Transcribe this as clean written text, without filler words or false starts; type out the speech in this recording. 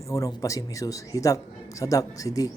Unong pasim Hesus, "Hidak, sadak, sidik."